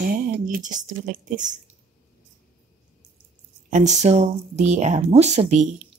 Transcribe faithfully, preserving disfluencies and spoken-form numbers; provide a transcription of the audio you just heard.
And you just do like this. And so the uh, musubi.